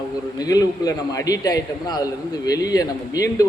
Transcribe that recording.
ஒரு நிகழ்வுக்குள்ளே நம்ம அடிக்ட் ஆகிட்டோம்னா அதிலிருந்து வெளியே நம்ம மீண்டு.